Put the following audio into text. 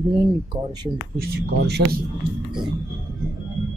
بزنیم کارش، پشت کارش هست.